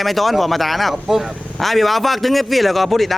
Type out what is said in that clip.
ไม่ตอนพอมาตานะครับ ผม พี่บ่าวฝากถึง FC แล้วก็ผู้ติดตาม